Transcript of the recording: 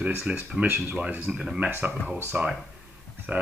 This list permissions wise isn't going to mess up the whole site. So